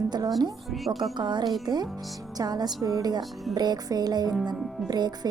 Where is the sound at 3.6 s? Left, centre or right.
Right.